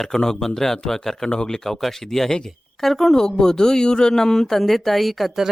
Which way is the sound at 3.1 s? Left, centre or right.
Centre.